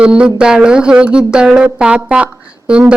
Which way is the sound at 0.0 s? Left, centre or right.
Centre.